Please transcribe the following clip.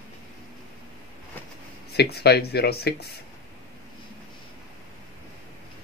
6506.